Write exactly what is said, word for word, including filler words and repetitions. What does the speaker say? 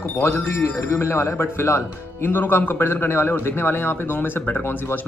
आपको बहुत जल्दी रिव्यू मिलने वाला है, बट फिलहाल इन दोनों का हम कंपैरिजन करने वाले हैं और देखने वाले हैं यहाँ पे दोनों में से बेटर कौन सी वॉच।